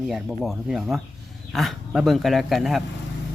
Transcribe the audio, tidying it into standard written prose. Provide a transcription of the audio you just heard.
นุญาตบ่บอกนะพี่น้องเนาะ อ่ะมาเบิ่งกันแล้วกันนะครับ